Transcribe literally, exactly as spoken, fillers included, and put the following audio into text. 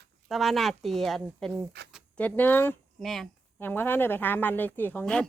แต่ว่าหน้าตีอันเป็นเจ็ดหนึ่ง แม่น ยังว่าท่านได้ไปถามบ้านเลขที่ของยาย